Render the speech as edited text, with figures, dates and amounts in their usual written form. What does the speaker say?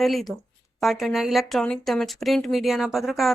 લીધો. પાટણના ઇલેક્ટ્રોનિક તેમજ પ્રિન્ટ મીડિયાના પત્રકાર.